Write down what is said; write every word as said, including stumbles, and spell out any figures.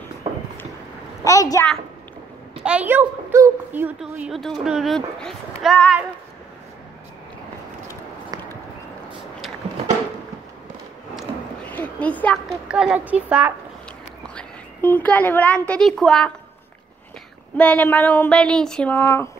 Eh già. E io, tu, io, tu, io, tu, tu, tu. Chissà che cosa ci fa un cane volante di qua. Bene, ma non benissimo.